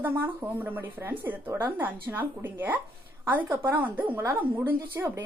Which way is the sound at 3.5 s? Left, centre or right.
Right.